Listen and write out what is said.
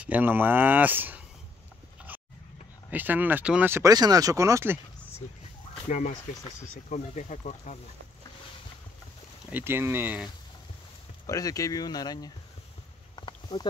Ya nomás. Ahí están unas tunas, se parecen al xoconostle. Sí, nada más que esta sí se come, deja cortarla. Ahí tiene... Parece que ahí vive una araña.